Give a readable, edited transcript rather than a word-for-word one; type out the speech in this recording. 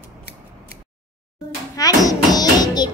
Hari ini.